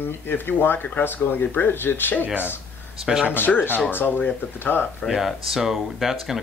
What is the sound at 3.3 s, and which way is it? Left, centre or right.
Speech, left.